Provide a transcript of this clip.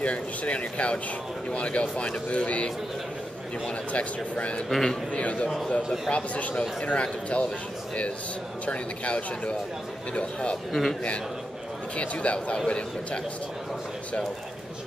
You're sitting on your couch, you want to go find a movie, you want to text your friend. You know, the proposition of interactive television is turning the couch into a hub, and you can't do that without a way to input text. So.